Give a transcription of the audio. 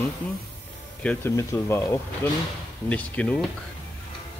Kältemittel war auch drin, nicht genug.